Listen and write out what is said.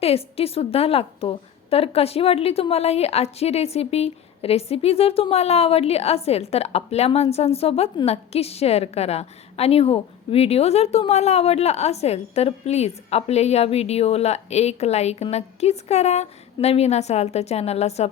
टेस्टीसुद्धा लागतो. तर कशी वाटली तुम्हाला ही आजची रेसिपी? रेसिपी जर तुम्हाला आवडली असेल तर आपल्या माणसांसोबत नक्कीच शेअर करा. आणि हो, व्हिडिओ जर तुम्हाला आवडला असेल तर प्लीज आपल्या या व्हिडिओला एक लाईक नक्कीच करा. नवीन असाल तर चॅनलला.